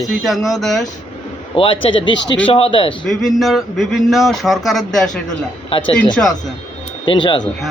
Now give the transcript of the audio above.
চিটাঙ্গ দেশ। ও আচ্ছা আচ্ছা, ডিস্ট্রিক্ট সহ দেশ, বিভিন্ন বিভিন্ন সরকারের দেশ এগুলা। আচ্ছা, 300 আছে। 300 আছে।